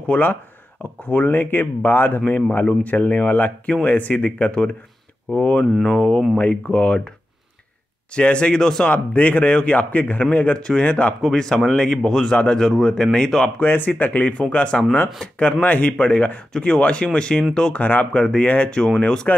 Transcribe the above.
खोला और खोलने के बाद हमें मालूम चलने वाला क्यों ऐसी दिक्कत हो रही। Oh no my God. जैसे कि दोस्तों आप देख रहे हो कि आपके घर में अगर चूहे हैं तो आपको भी संभलने की बहुत ज़्यादा ज़रूरत है, नहीं तो आपको ऐसी तकलीफ़ों का सामना करना ही पड़ेगा। क्योंकि वॉशिंग मशीन तो ख़राब कर दिया है चूहों ने, उसका।